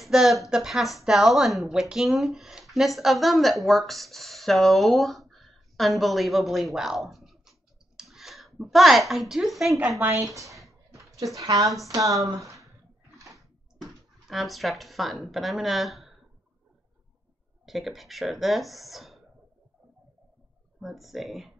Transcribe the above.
The pastel and wickingness of them that works so unbelievably well. But I do think I might just have some abstract fun, but I'm gonna take a picture of this. Let's see.